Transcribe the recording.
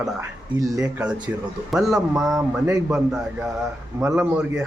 ಇಲ್ಲೇ ಕಳಚಿರೋದು. ಮಲ್ಲಮ್ಮ ಮನೆಗೆ ಬಂದಾಗ ಮಲ್ಲಮ್ಮ ಅವ್ರಿಗೆ.